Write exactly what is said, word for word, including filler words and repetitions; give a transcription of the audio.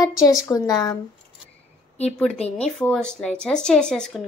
Cut చేసుకుందాం. ఇప్పుడు దీన్ని ఫోర్ స్లైసెస్ చేసేసుకున్నాం.